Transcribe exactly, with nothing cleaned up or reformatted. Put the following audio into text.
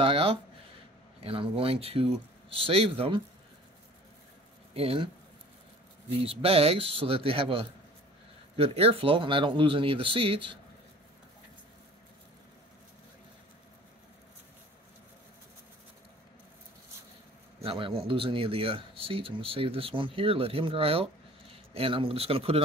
Die off, and I'm going to save them in these bags so that they have a good airflow and I don't lose any of the seeds. That way I won't lose any of the uh, seeds. I'm gonna save this one here, let him dry out, and I'm just gonna put it